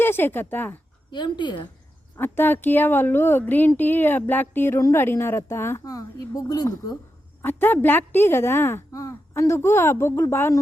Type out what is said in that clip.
చేసేకత్త. ఏమిటి? అత్త, కియా వాళ్ళు green tea, black tea రెండు అడిగినారు అత్త. ఈ బొగ్గులు ఎందుకు? అత్త, బ్లాక్ టీ కదా, అందుకు ఆ బొగ్గులు బాగా.